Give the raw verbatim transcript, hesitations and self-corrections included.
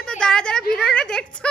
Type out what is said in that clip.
তো যারা যারা ভিডিওটা দেখছো।